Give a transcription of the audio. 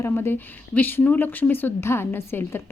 घरामध्ये विष्णू लक्ष्मीसुद्धा नसेल तर.